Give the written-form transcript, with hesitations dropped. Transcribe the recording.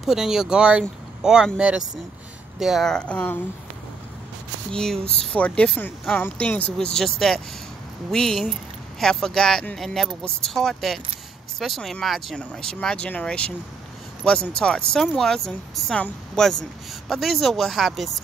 Put in your garden or medicine. They are used for different things. It was just that we have forgotten and never was taught that, especially in my generation. My generation wasn't taught. Some was and some wasn't. But these are what hibiscus.